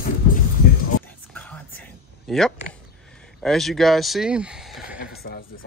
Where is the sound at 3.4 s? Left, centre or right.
Centre.